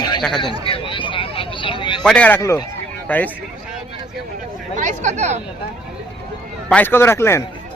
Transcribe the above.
টাকা দেন। কয় টাকা রাখলো প্রাইস? প্রাইস কত? প্রাইস কত রাখলেন?